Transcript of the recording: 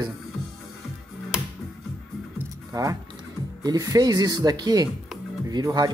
Tá? Ele fez isso daqui, vira o rádio.